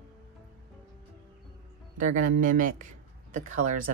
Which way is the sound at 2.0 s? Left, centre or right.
Right.